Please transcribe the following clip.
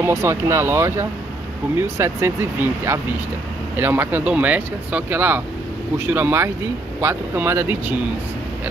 Promoção aqui na loja por 1.720 à vista. Ela é uma máquina doméstica, só que ela, ó, costura mais de 4 camadas de jeans.